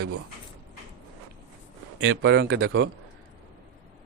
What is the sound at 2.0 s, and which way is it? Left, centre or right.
Speech, right.